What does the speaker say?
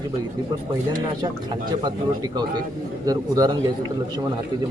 बघितली, पण पहिल्यांदा अशा खालच्या पातळीवर टीका होते. जर उदाहरण घ्यायचं तर लक्ष्मण हाके जे.